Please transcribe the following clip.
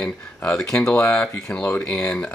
The Kindle app, you can load in